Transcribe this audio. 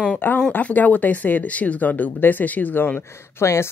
I forgot what they said that she was gonna do, but they said she was gonna plan.